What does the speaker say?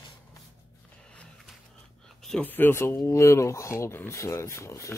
Still feels a little cold inside, so.